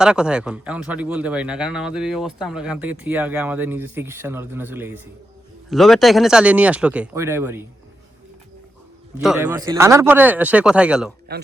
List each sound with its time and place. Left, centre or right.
0.0 s a man's voice: centre
9.2 s a man's voice: centre
11.3 s speech: right